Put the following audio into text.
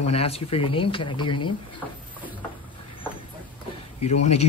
Want to ask you for your name? Can I get your name? You don't want to give